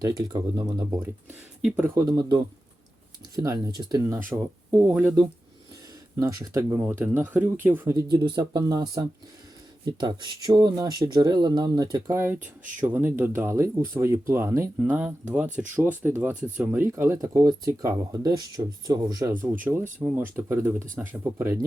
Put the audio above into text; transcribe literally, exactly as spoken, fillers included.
Декілька в одному наборі. І переходимо до фінальної частини нашого огляду, наших, так би мовити, нахрюків від дідуся Панаса. І так, що наші джерела нам натякають, що вони додали у свої плани на двадцять шостий двадцять сьомий рік, але такого цікавого. Дещо з цього вже озвучувалось, ви можете передивитись наше попереднє.